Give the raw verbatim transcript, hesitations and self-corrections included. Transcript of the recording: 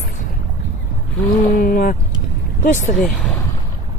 Mm, questo che?